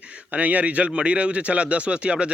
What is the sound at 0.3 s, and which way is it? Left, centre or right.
Speech, right.